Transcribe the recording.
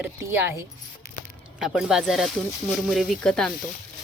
ती आहे. आपण बाजारातून मुरमुरे विकत आणतो.